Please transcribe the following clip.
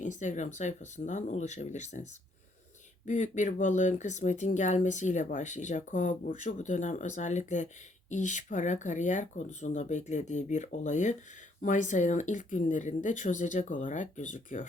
Instagram sayfasından ulaşabilirsiniz. Büyük bir balığın kısmetin gelmesiyle başlayacak Kova burcu bu dönem özellikle iş, para, kariyer konusunda beklediği bir olayı Mayıs ayının ilk günlerinde çözecek olarak gözüküyor.